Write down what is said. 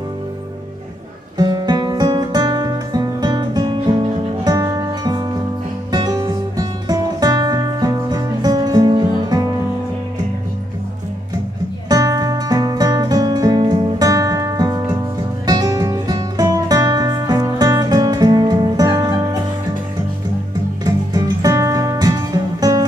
(no speech)